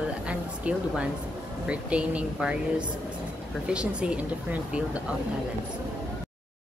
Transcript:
And skilled ones pertaining various proficiency in different fields of talents.